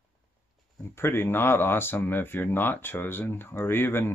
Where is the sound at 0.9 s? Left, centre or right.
Left.